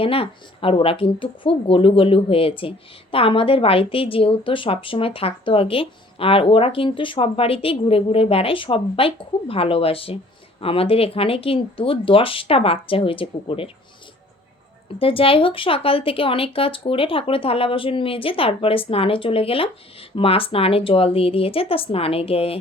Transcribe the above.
না, আর ওরা কিন্তু খুব গোলু গোলু হয়েছে। তা আমাদের বাড়িতেই যেহেতু সবসময় থাকতো আগে, আর ওরা কিন্তু সব বাড়িতেই ঘুরে ঘুরে বেড়ায়, সবাই খুব ভালোবাসে। আমাদের এখানে কিন্তু 10টা বাচ্চা হয়েছে কুকুরের। তো যাই হোক, সকাল থেকে অনেক কাজ করে ঠাকুরের থালা বাসন মেজে তারপরে স্নানে চলে গেলাম। মা স্নানে জল দিয়ে দিয়েছে, তা স্নানে গিয়ে।